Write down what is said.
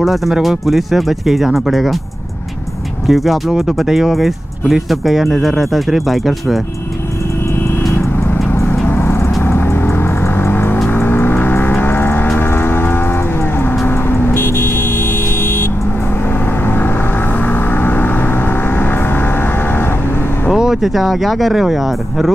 है तो मेरे को पुलिस से बच के ही जाना पड़ेगा, क्योंकि आप लोगों को तो पता ही होगा इस पुलिस सबका यह नज़र रहता है सिर्फ बाइकर्स पे। ओ चचा क्या कर रहे हो यार,